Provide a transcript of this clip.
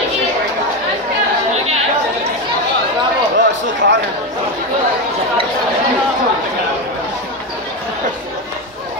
Oh, I still caught him.